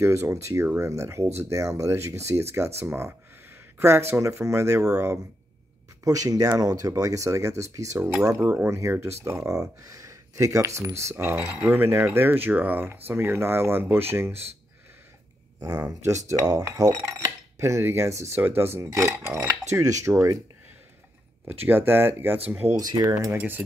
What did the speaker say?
Goes onto your rim that holds it down. But as you can see, it's got some cracks on it from where they were pushing down onto it. But like I said, I got this piece of rubber on here just to take up some room in there. There's your some of your nylon bushings, just to help pin it against it so it doesn't get too destroyed. But you got that. You got some holes here, and like I said,